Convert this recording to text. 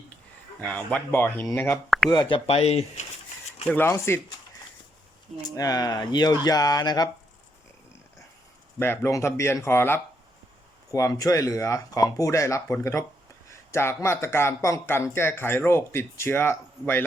วัดบ่อหินนะครับ เพื่อจะไป เรียกร้องสิทธิ์ เยียวยานะครับ แบบลงทะเบียนขอรับ ความช่วยเหลือของผู้ได้รับผลกระทบ จากมาตรการป้องกันแก้ไขโรคติดเชื้อไวรัส